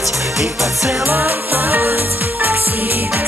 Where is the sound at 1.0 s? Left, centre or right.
Right.